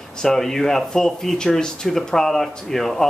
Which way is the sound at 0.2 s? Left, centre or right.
Centre.